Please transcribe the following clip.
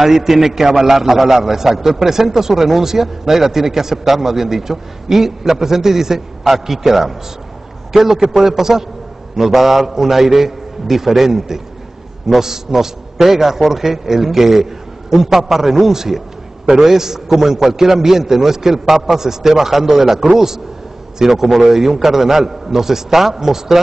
Nadie tiene que avalarla. Avalarla, exacto. Él presenta su renuncia, nadie la tiene que aceptar, más bien dicho, y la presenta y dice, aquí quedamos. ¿Qué es lo que puede pasar? Nos va a dar un aire diferente. Nos pega, Jorge, el que un papa renuncie, pero es como en cualquier ambiente, no es que el papa se esté bajando de la cruz, sino como lo diría un cardenal, nos está mostrando.